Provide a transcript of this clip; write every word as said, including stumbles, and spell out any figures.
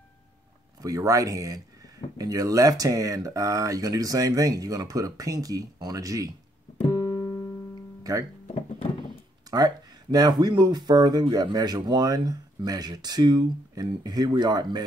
for your right hand. And your left hand, uh, you're gonna do the same thing. You're gonna put a pinky on a G. Okay. All right. Now, if we move further, we got measure one, measure two, and here we are at measure.